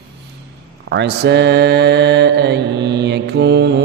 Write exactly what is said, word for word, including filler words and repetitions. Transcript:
عسى أن يكونوا.